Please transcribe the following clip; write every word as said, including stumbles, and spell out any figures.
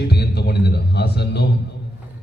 ಏನು ತಗೊಂಡಿದ್ದೀರ ಹಾಸನ್ನು.